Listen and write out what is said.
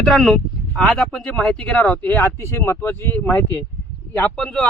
मित्रांनो, आज आपण जे माहिती घेणार आहोत हे अतिशय महत्त्वाची माहिती आहे. आपण जो